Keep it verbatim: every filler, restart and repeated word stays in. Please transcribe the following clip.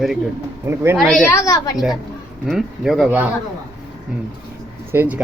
Very good. உனக்கு வேணுமா இது? யோகா பண்ணி. இந்த ம் யோகாவா? ம், செஞ்சு.